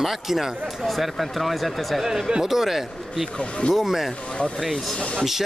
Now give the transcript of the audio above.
Macchina. Serpent 977. Motore. Picco. Gomme. Hot Race. Michelle.